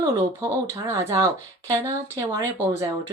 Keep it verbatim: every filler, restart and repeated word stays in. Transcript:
လိုလိုဖုံးအုပ်ထားတာကြောင့်ခန္ဓာထည်ဝါတဲ့ပုံစံကို